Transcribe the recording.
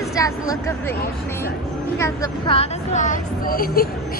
Dad's look of the evening. He got the Prada glasses.